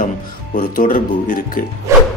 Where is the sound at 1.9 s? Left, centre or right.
Centre.